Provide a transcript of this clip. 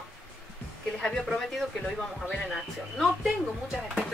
Que les había prometido que lo íbamos a ver en acción. No tengo muchas expectativas.